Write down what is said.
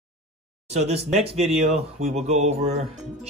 So this next video, we will go over